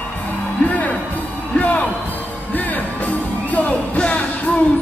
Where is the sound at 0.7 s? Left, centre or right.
Left.